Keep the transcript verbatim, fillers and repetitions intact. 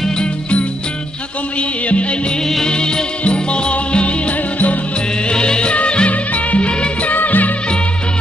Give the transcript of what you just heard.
ថាកុំអៀនអីនេះបងនេះនៅទំនេរ។